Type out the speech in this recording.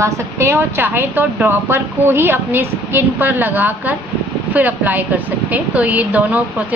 सकते हैं और चाहे तो ड्रॉपर को ही अपने स्किन पर लगाकर फिर अप्लाई कर सकते हैं। तो ये दोनों प्रोसेस।